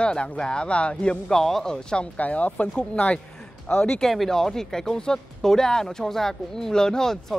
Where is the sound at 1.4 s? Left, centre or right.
Centre.